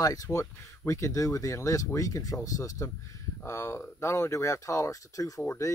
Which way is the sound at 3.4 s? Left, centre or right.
Left.